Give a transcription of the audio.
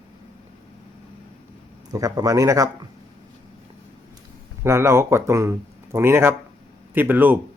นะครับประมาณนี้นะครับ แล้วเราก็กดตรงนี้นะครับ ที่เป็นรูป